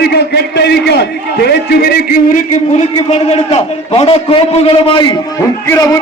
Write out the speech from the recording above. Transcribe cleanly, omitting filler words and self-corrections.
കെട്ടഴിക്കാൻ തേച്ചു മിനുക്കി ഉരുക്കി പുതുക്കി പണിതെടുത്ത പടക്കോപ്പുകളുമായി ഉഗ്ര.